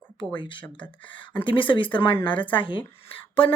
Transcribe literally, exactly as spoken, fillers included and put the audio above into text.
खूप वाईट शब्दात, आणि ती मी सविस्तर मांडणारच आहे. पण.